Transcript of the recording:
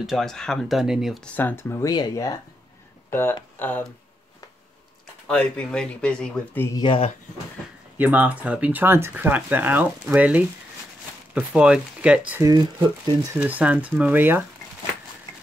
I haven't done any of the Santa Maria yet, but I've been really busy with the Yamato. I've been trying to crack that out, really, before I get too hooked into the Santa Maria.